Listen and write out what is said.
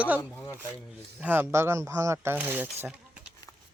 বাগান ভাঙার টাইম হয়ে গেছে। হ্যাঁ, বাগান ভাঙার টাইম হয়ে যাচ্ছে।